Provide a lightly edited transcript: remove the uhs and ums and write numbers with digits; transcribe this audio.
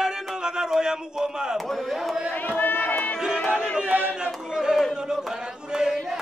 Rino vakaroya mukoma. Zviri nani ndiende kure, ndonogara kure.